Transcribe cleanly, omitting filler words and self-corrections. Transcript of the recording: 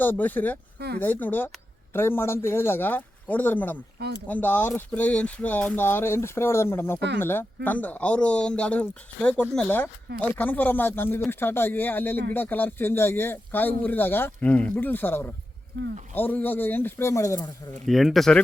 ಬಳಸಿರಿ, ಇದೈತೆ ನೋಡು, ಟ್ರೈ ಮಾಡಂತ ಹೇಳಿದಾಗ ಹೊಡೆದ್ರು ಮೇಡಮ್. ಒಂದು ಆರು ಸ್ಪ್ರೇ, ಎಂಟು ಸ್ಪ್ರೇ, ಒಂದು ಆರು ಎಂಟು ಸ್ಪ್ರೇ ಹೊಡೆದ್ರು ಮೇಡಮ್. ನಾವು ಕೊಟ್ಮೇಲೆ ತಂದು ಅವರು ಒಂದು ಎರಡು ಸ್ಪ್ರೇ ಕೊಟ್ಮೇಲೆ ಅವ್ರು ಕನ್ಫರ್ಮ್ ಆಯ್ತು ನಮಗೆ. ಸ್ಟಾರ್ಟ್ ಆಗಿ ಅಲ್ಲಿ ಗಿಡ ಕಲರ್ ಚೇಂಜ್ ಆಗಿ ಕಾಯಿ ಊರಿದಾಗ ಬಿಡ್ಲಿ ಸರ್ ಅವರು. ಅವರು ಇವಾಗ ಎಂಟು ಸ್ಪ್ರೇ ಮಾಡಿದಾರೆ ನೋಡಿ ಸರ್. 8 ಸರಿ.